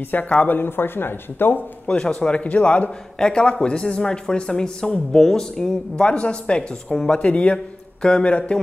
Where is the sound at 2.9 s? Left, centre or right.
Left.